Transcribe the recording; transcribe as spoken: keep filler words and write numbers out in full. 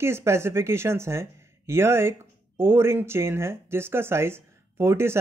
की स्पेसिफिकेशंस हैं, यह एक O ring chain है जिसका साइज़ सैंतालीस।